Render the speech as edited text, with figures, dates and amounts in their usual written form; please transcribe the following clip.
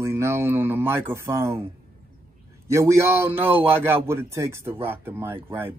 Known on the microphone. Yeah, we all know I got what it takes to rock the mic right.